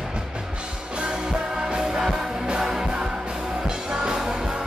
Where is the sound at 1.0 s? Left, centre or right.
Centre.